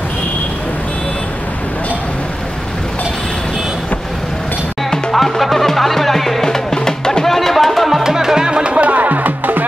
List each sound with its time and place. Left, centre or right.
4.9 s music: centre
8.0 s music: centre; by 9.7 s right